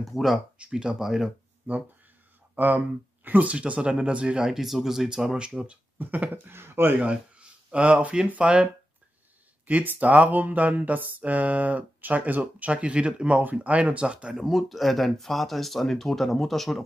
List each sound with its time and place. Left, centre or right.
0.0 s speech: centre
0.6 s speech: centre
2.5 s speech: right
4.5 s speech: centre
5.9 s speech: right
6.4 s speech: right
7.0 s speech: right
9.7 s speech: right
14.3 s speech: centre